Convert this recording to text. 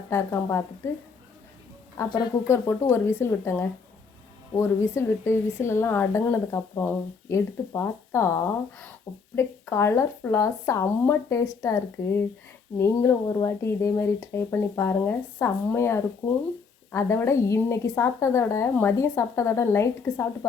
கரெக்டாக இருக்கான்னு பார்த்துட்டு அப்புறம் குக்கர் போட்டு ஒரு விசில் விட்டேங்க. ஒரு விசில் விட்டு விசிலெல்லாம் அடங்குனதுக்கப்புறம் எடுத்து பார்த்தா அப்படியே கலர்ஃபுல்லாக செம்ம டேஸ்ட்டாக இருக்குது. நீங்களும் ஒரு வாட்டி இதே மாதிரி ட்ரை பண்ணி பாருங்கள், செம்மையாக இருக்கும். அதை விட இன்றைக்கி சாப்பிட்டதை விட மதியம் சாப்பிட்டதை விட நைட்டுக்கு சாப்பிட்டு.